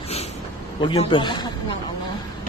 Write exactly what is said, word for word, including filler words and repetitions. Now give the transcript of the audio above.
Huwag yung per... Lahat ng ano.